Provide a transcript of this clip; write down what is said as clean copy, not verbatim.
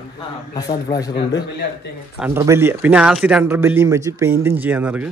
Hazard ഫ്ലാഷറുണ്ട്, underbelly, പിന്നെ RCയുടെ അണ്ടർബെല്ലിയും വെച്ച് പെയിൻറ്റും ചെയ്യാൻ നടക്ക്.